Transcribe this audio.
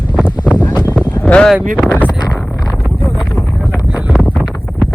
मी फुल. कुठे होता तू? लागलेलो.